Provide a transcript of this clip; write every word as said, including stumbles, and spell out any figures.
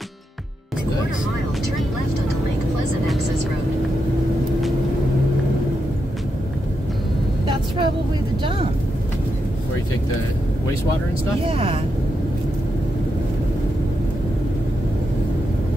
In a quarter mile, turn left onto Lake Pleasant Access Road. That's probably the dump. Where you take the wastewater and stuff? Yeah.